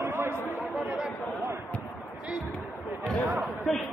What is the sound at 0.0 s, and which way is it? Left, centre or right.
Chatter, right.